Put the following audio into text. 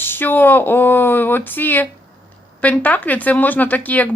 Що оці пентаклі, це можна такі, як.